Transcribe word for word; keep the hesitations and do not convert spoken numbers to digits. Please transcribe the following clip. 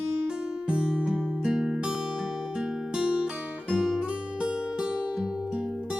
(no speech)